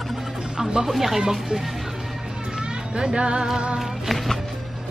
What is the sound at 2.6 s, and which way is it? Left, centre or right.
Music, right.